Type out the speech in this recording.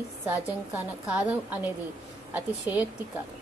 సాధ్యం కాదు అనేది అతిశయోక్తి కాదు.